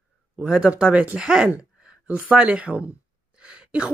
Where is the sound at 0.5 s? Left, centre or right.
Right.